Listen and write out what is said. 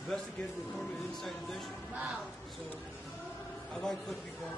Investigative reporter, Inside Edition. Wow. So I like what people.